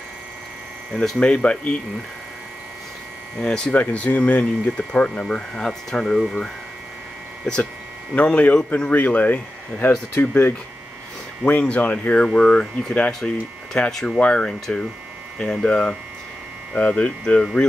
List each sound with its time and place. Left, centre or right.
0.9 s speech: centre
3.3 s speech: centre
3.7 s speech: left
5.5 s speech: centre
8.1 s speech: left
11.4 s speech: left
12.3 s speech: centre